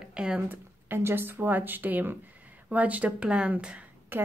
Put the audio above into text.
and just watch them, watch the plant.